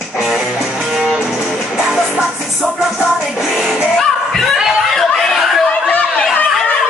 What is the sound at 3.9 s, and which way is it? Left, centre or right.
Music, centre.